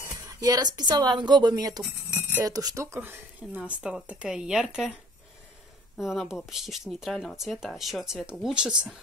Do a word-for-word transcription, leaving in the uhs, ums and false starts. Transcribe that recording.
Я расписала ангобами эту, эту штуку. Она стала такая яркая. Она была почти что нейтрального цвета, а еще цвет улучшится.